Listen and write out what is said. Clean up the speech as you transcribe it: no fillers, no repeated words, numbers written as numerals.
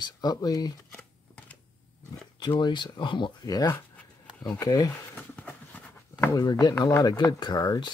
Utley, Joyce. Oh, yeah. Okay. Well, we were getting a lot of good cards.